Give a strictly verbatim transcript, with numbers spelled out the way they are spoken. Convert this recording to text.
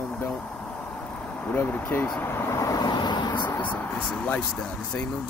Don't. Whatever the case, it's a, it's a, it's a lifestyle. This ain't no